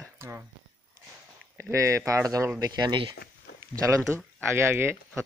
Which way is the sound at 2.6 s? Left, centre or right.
Right.